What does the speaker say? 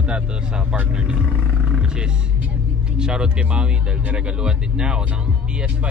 To sa partner niya, which is shoutout kay Mami dahil niregaluhan din niya ako ng PS5.